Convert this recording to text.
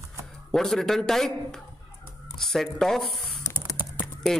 What is the return type? Set of.